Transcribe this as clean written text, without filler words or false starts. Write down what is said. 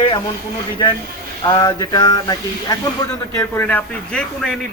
এমন কোনো ডিজাইন যেটা নাকি এখন পর্যন্ত কেউ করে না। আপনি যে কোনো এনি।